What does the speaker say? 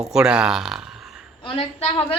পকোড়া। অনেকটা হবে।